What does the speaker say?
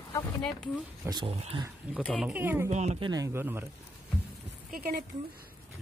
Aku kene, Bu. Wis ora. Engko tono ngono kene nggo nomor. Ki kene, Bu.